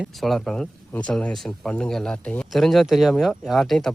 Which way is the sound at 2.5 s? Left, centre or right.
Centre.